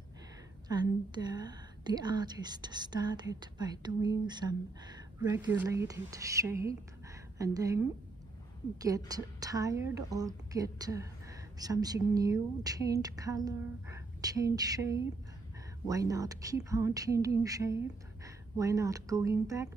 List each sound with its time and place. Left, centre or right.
0.7 s a woman's voice: centre